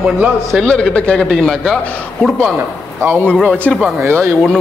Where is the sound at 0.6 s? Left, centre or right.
Centre.